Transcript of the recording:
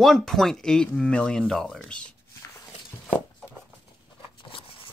$1.8 million.